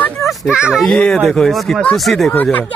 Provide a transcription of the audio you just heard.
ये देखो इसकी खुशी देखो जरा।